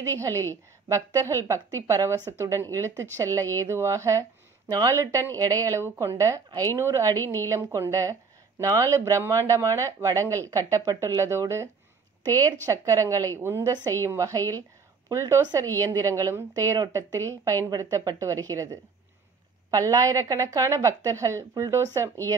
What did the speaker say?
வீதிகளில் பக்தர்கள் பக்தி பரவசத்துடன் இழுத்துச் செல்ல ஏதுவாக 4 டன் எடையளவு கொண்ட 500 அடி நீளம் கொண்ட 4 பிரம்மாண்டமான வடங்கள் கட்டப்பட்டுள்ளதோடு தேர் சக்கரங்களை உந்த செய்யும் வகையில் புல்டோசர் இயந்திரங்களும் தேரோட்டத்தில் பயன்படுத்தப்பட்டு வருகிறது. பல்லாயிரக்கணக்கான பக்தர்கள் புல்டோசர்.